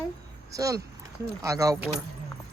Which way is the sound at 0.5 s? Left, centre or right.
Centre.